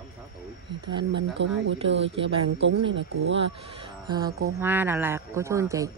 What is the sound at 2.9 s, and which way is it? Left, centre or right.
Speech, right.